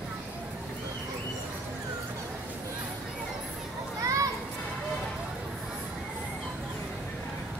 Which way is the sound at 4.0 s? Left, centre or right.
Right.